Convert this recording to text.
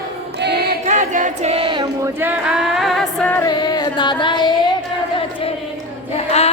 એક જ છે મુજ આસરે, દાદા એક જ છે.